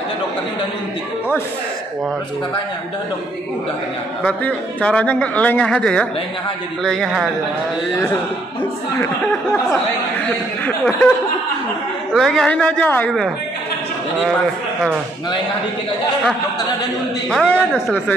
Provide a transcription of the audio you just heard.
Aja dokternya udah nyuntik. Oh, waduh. Terus kita tanya, udah dok, udah ternyata. Berarti caranya lengah aja ya? Lengah aja dikit. Lengah aja. Lengahin aja gitu. Jadi pas ngelengah dikit aja, dokternya udah nyuntik. Ah, udah selesai.